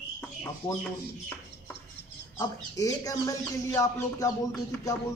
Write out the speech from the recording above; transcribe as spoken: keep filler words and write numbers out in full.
Upon normal. अब एक M L के लिए आप लोग क्या बोलते थे, क्या बोलते?